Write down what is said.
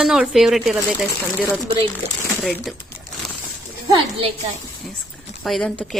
ಅವಳ ಫೇವ್ರೇಟ್ ಇರೋದೇ guys ತಂದಿರೋದು. Bread. Bread. ಕಡಲೆಕಾಯಿ. ಅಪ್ಪ, ಇದಂತೂ.